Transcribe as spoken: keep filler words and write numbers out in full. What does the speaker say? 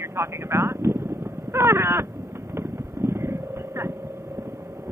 You're talking about.